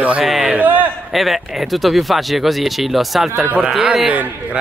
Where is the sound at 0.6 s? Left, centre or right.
Right.